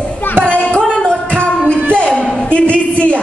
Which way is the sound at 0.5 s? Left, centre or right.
Left.